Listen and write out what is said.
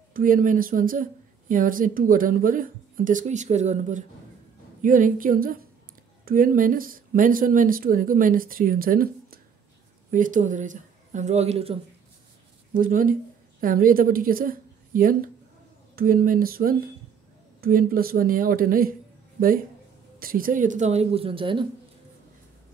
Two an minus one छ, यहाँबाट चाहिँ टू घटाउनु पऱ्यो अनि त्यसको स्क्वायर गर्नु पऱ्यो। यो भनेको के हुन्छ? Two n minus minus one minus two भनेको माइनस थ्री हुन्छ, होइन? यस्तो हुँदो रहेछ हाम्रो अघिल्लो टर्म, बुझ्नुभयो नि? र हाम्रो यतापट्टि के छ? N two n minus one two n plus one यहाँ अटेन है, बाई थ्री छ। यो त तपाईँले बुझ्नुहुन्छ, होइन?